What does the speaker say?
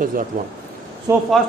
.1. So first.